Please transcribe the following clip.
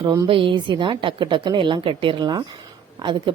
ரொம்ப ஈஸி தான், டக்கு டக்குன்னு எல்லாம் கட்டிடலாம். அதுக்கு.